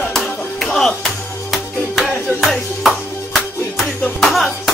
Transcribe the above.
Congratulations. We did the impossible.